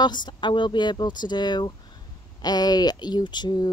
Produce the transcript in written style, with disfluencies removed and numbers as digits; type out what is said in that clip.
I will be able to do a YouTube.